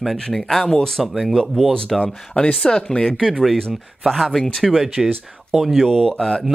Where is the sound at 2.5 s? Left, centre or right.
Centre.